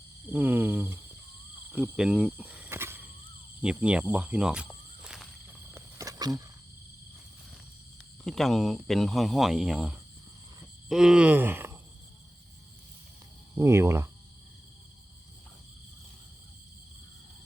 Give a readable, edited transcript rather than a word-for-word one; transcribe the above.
คือเป็น เงียบๆบ่พี่น้อง คือจังเป็นห้อยๆอีหยังอะ เออ มีบ่ล่ะ